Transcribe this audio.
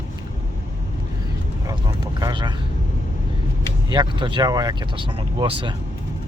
Teraz Wam pokażę, jak to działa, jakie to są odgłosy.